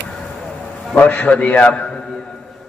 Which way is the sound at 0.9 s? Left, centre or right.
Left.